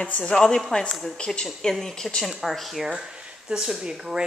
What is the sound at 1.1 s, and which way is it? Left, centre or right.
Speech, left.